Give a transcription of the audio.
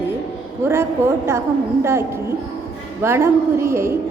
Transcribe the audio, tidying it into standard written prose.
புறக்கோட்டகம் உண்டாக்கி வலம்புரியை.